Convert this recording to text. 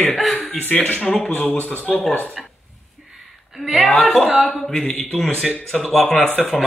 I sečeš mu rupu za usta, 100%. Ne može tako. Vidi, i tu mu se sad ovako nacrta.